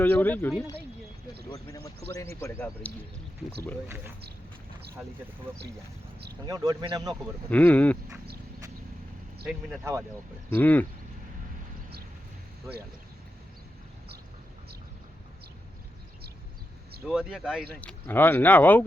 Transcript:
જેવું રહી ગયું ને. 1.5 મહિનામાં તો ખબર નહીં પડે ગાભ રહી ગયું. શું ખબર? ખાલી છે તો ખબર પડી જાય. કેમ 1.5 મહિનામાં ન ખબર પડે. 3 મહિના થવા દેવા પડે. જોઈ હાલો. જોવા દે કે આઈ નહીં. હા, ના વાવ.